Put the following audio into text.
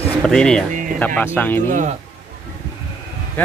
Seperti ini ya, kita pasang ini.